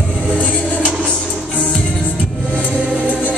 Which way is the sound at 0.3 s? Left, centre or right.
Right.